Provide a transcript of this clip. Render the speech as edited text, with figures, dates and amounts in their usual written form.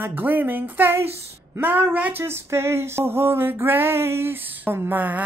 My gleaming face, my righteous face, oh holy grace, oh my.